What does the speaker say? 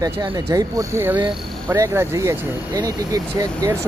છે અને જયપુરથી હવે પ્રયાગરાજ જઈએ છીએ. એની ટિકિટ છે 1300.